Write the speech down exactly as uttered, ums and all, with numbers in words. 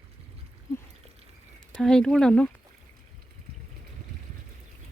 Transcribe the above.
ถ่ายดูแล้วเนาะ